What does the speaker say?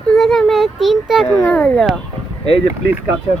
তুলে তিনটা এখনো হলো। এই যে প্লিজ কাছে।